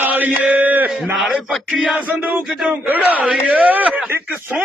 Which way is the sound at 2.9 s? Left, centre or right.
Right.